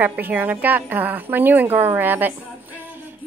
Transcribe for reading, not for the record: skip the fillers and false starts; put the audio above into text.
Prepper here, and I've got my new Angora rabbit.